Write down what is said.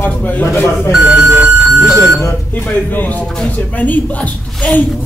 He said, man, he boxing today.